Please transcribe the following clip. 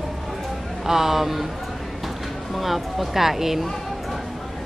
Mga pagkain.